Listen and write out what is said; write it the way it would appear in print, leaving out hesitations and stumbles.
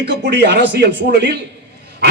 இருக்கக்கூடிய அரசியல் சூழலில்.